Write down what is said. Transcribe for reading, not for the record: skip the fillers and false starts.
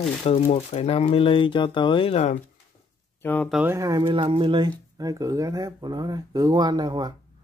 Từ 1,5 mm cho tới 25 mm. Đây, cử gá thép của nó đây, cử quan đàng hoàng.